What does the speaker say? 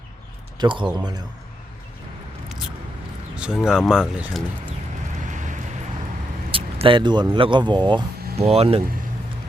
เจ้าของมาแล้ว สวยงามมากเลยคันนี้ แต่ด่วนแล้วก็หวอหวอหนึ่ง